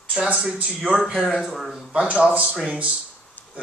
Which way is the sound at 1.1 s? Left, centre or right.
Centre.